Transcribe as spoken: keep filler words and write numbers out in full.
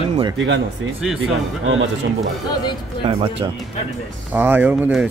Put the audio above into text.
식물. Vegano, sí? Vegano. 어, 맞아, 전부 맞죠. 아, 맞죠. 아, 여러분들.